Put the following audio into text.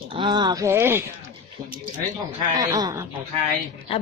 โอเค อันนี้ของใคร ของใคร